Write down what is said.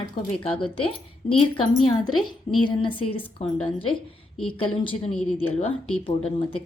ಮಾಡ್ಕೋಬೇಕಾಗುತ್ತೆ. ನೀರು ಕಮ್ಮಿ ಆದರೆ ನೀರನ್ನು ಸೇರಿಸ್ಕೊಂಡು, ಅಂದರೆ ಈ ಕಲುಂಜಿದು ನೀರಿದೆಯಲ್ವ, ಟೀ ಪೌಡರ್ ಮತ್ತು.